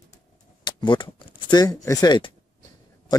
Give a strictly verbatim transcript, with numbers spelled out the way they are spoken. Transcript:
But stay aside.